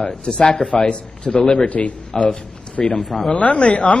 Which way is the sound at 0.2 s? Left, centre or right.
Left.